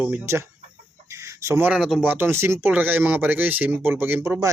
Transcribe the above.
Media. So mora na itong buhaton, simple ra kayo, mga parekoy, simple pag-improvise.